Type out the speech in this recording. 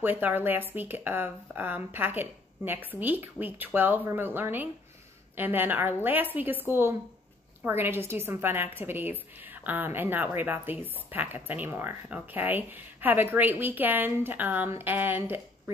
With our last week of packet next week, week 12 remote learning. And then our last week of school, we're gonna just do some fun activities and not worry about these packets anymore, okay? Have a great weekend, and